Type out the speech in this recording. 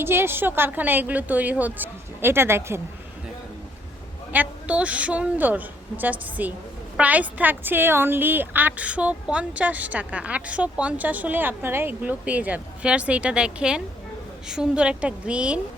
নিজস্ব কারখানায় এগুলো তৈরি হচ্ছে। এটা দেখেন এত সুন্দর, just see. Price থাকছে অনলি 850 টাকা। 850 হলে আপনারা এগুলো পেয়ে যাবেন। ফিয়ার্স, এইটা দেখেন সুন্দর একটা গ্রিন।